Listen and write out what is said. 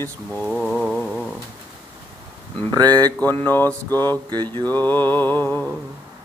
Mismo. Reconozco que yo